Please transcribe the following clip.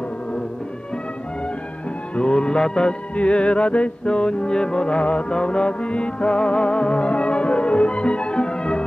Sulla tastiera dei sogni è volata una vita.